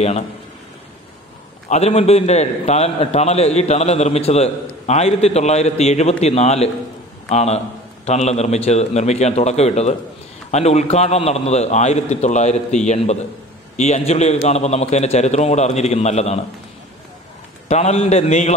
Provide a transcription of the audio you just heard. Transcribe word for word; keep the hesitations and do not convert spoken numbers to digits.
അതിനു മുൻപ് ഇതിന്റെ ടണൽ ഈ ടണൽ നിർമ്മിച്ചത് ആയിരത്തി തൊള്ളായിരത്തി എഴുപത്തി നാല് ആണ് ടണൽ നിർമ്മിച്ചത്, നിർമ്മിക്കാൻ തുടക്കമിട്ടത്. അതിന്റെ ഉദ്ഘാടനം നടന്നത് ആയിരത്തി തൊള്ളായിരത്തി എൺപത്. ഈ അഞ്ചുരുളിയൊക്കെ കാണുമ്പോൾ നമുക്കതിന്റെ ചരിത്രവും കൂടെ അറിഞ്ഞിരിക്കുന്നത് നല്ലതാണ്. ടണലിന്റെ നീളം.